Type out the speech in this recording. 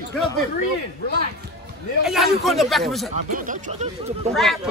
Three in, relax. Hey, how you going to the back of his head?